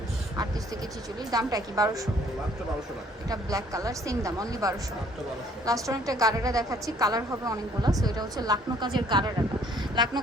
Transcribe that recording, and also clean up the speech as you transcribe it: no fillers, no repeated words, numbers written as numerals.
38 থেকে 46। দামটা কি 1200? মাত্র 1200 টাকা। এটা black colour, same দাম, অনলি 1200। মাত্র 1200। লাস্ট একটা গারারা দেখাচ্ছি, কালার হবে অনেকগুলো। সো এটা হচ্ছে লাকনো কাজের গারারাটা, লাকনো।